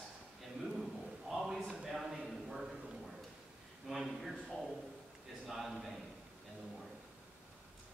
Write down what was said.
Immovable, always abounding in the work of the Lord, knowing that your toil is not in vain in the Lord.